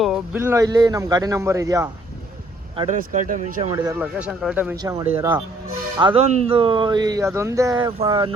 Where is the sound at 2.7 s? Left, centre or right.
Right.